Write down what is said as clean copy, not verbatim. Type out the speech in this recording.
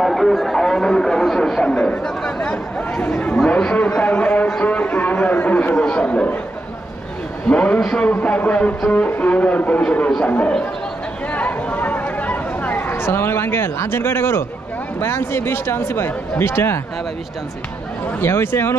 আওয়ামী লীগ অফিসের সামনে, মহিষের স্থান করা হচ্ছে ইউনিয়ন পরিষদের সামনে, মহিষের স্থান করা হচ্ছে ইউনিয়ন পরিষদের সামনে। সালাম আলাইকুম আঙ্কেল, আনছেন কয়টা গরু? ভাই আনছি 20টা আনছি ভাই। 20টা? হ্যাঁ ভাই 20টা আনছি। ইয়া হইছে এখন?